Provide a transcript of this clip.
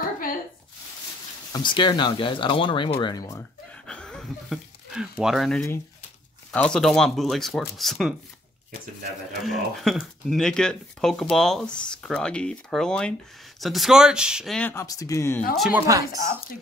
Purpose. I'm scared now, guys. I don't want a rainbow rare anymore. Water energy. I also don't want bootleg Squirtles. It's inevitable. Nickit, Pokeball, Scraggy, Purrloin, Centiskorch, and Obstagoon. Two more packs.